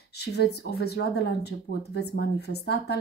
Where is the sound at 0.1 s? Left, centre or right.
Left.